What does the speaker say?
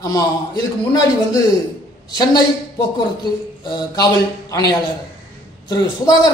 ஆமாம், இதுக்கு முன்னாடி வந்து சென்னை போக்குவரத்து காவல் ஆணையாளர் திரு சுதாகர்.